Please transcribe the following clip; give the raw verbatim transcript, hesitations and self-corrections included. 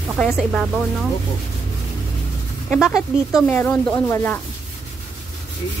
O kaya sa ibabaw, no? Opo. Eh bakit dito meron, doon wala? Eh,